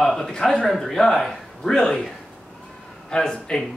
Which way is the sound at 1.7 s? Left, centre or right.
Centre.